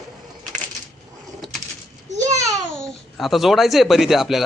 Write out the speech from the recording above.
आता जोडायचंय परी ते आपल्याला.